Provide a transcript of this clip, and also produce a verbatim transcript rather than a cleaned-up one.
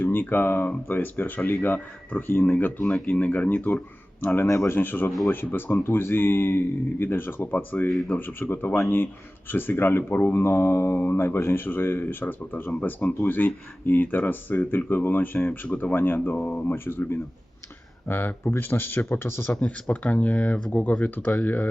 Przeciwnika, to jest pierwsza liga, trochę inny gatunek, inny garnitur, ale najważniejsze, że odbyło się bez kontuzji. Widać, że chłopacy dobrze przygotowani, wszyscy grali porówno. Najważniejsze, że jeszcze raz powtarzam, bez kontuzji i teraz tylko i wyłącznie przygotowania do meczu z Lubinem. Publiczność podczas ostatnich spotkań w Głogowie tutaj.